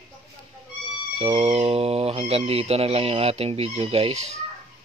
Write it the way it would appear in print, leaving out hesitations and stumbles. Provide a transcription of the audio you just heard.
So hanggang dito na lang yung ating video guys.